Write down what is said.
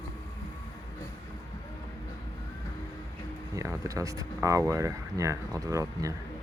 I adjust hour, nie, odwrotnie.